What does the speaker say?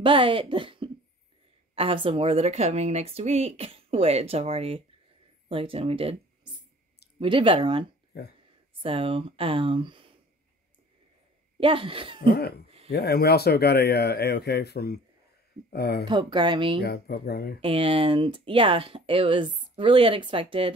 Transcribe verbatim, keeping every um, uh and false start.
But I have some more that are coming next week, which I've already looked and we did we did better on. Yeah. So, um, yeah. All right. Yeah, and we also got a uh, A O K from uh, Pope Grimy. Yeah, Pope Grimy. And yeah, it was really unexpected.